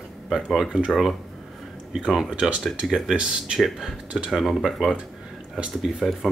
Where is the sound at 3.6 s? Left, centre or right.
Centre.